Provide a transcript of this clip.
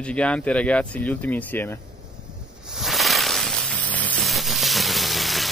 Gigante ragazzi, gli ultimi insieme.